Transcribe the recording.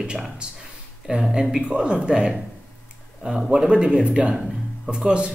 Charts. And because of that, whatever they have done, of course,